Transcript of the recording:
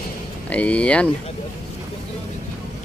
Ayan.